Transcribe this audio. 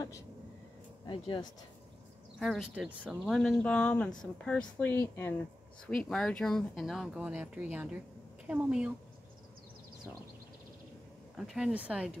I just harvested some lemon balm and some parsley and sweet marjoram, and now I'm going after yonder chamomile. So I'm trying to decide, do